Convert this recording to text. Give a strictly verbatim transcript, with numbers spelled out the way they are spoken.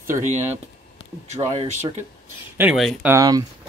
thirty amp dryer circuit. Anyway, um,